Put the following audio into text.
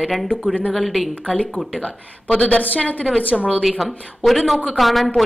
രണ്ടു കുരുന്നുകളുടെയും കളിക്കൂട്ടുകാർ. പൊതുദർശനത്തിന് വെച്ച മൃതദേഹം ഒരു നോക്ക് കാണാൻ പോലും.